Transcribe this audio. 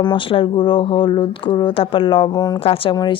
মশলার গুঁড়ো, হলুদ গুঁড়ো, তারপর লবণ, কাঁচামরিচ।